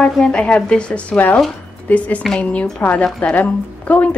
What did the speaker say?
I have this as well. This is my new product that I'm going to